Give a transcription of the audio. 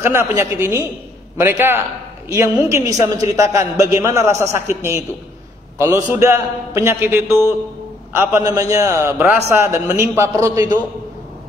Kena penyakit ini, mereka yang mungkin bisa menceritakan bagaimana rasa sakitnya itu. Kalau sudah penyakit itu berasa dan menimpa perut itu,